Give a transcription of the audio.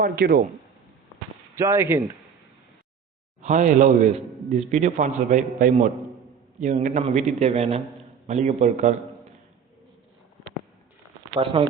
பார்க்கிறோம். Jai Hind. Hi hello viewers, this video sponsor by Buymote. இவங்ககிட்ட நம்ம வீட்டுக்கு தேவையான மளிகை பொருட்கள், பர்சனல்.